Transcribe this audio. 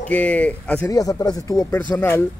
Que hace días atrás estuvo personal.